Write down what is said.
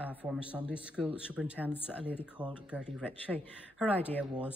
former Sunday school superintendents, a lady called Gertie Ritchie. Her idea was